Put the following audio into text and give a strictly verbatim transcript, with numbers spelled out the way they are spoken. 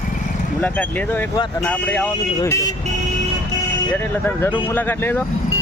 મુલાકાત લેજો એકવાર અને આપણે આવવાનું તો જોઈ લો. એટલે તમે જરૂર મુલાકાત લેજો.